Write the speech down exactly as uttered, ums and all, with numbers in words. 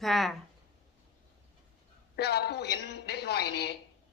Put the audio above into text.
ค่ะ แต่ว่าผู้เห็นเด็กน้อยนี่